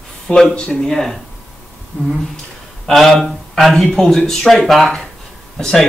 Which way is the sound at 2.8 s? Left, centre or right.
Centre.